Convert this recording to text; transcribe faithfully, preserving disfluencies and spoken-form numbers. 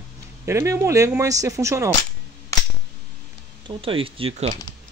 Ele é meio molengo, mas é funcional. Então tá aí, dica.